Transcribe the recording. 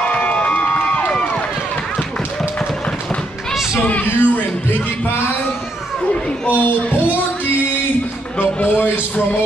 So you and Piggy Pie? Oh, Porky, the boys from